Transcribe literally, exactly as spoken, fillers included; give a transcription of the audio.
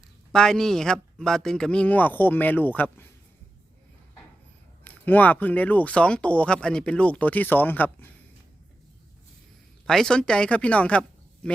ป้ายนี่ครับบาตึงกับมีงัวโคมแม่ลูกครับ งัวเพิ่งได้ลูกสองตัวครับ อันนี้เป็นลูกตัวที่สองครับ ใครสนใจครับพี่น้องครับ